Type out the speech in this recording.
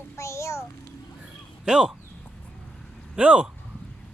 ไปเร็ว เร็ว เร็ว